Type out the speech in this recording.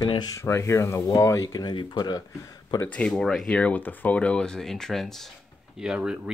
Finish right here on the wall. You can maybe put a table right here with the photo as an entrance. Yeah,